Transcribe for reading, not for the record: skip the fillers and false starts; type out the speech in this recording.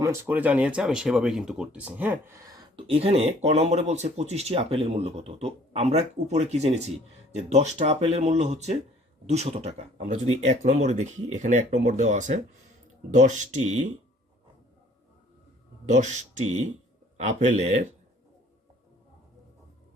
Comments করে জানিয়েছে, আমি সেভাবে কিন্তু করতেছি। হ্যাঁ, তো এখানে ক নম্বরে বলছে 25টি আপেলের মূল্য কত। তো আমরা উপরে কি জেনেছি যে 10টা আপেলের মূল্য হচ্ছে 200 টাকা। আমরা যদি 1 নম্বরে দেখি, এখানে 1 নম্বর দেওয়া আছে 10টি আপেলের